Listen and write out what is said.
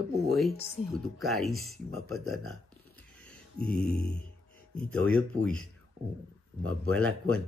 Boa, hein? Sim. Tudo caríssima para danar. E então eu pus uma bela quantia.